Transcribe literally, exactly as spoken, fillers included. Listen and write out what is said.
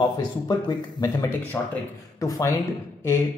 Of a super quick mathematics short trick to find a